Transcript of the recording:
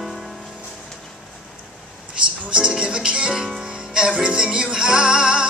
You're supposed to give a kid everything you have.